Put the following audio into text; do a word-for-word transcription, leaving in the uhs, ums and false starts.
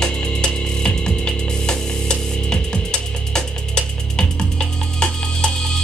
(no speech)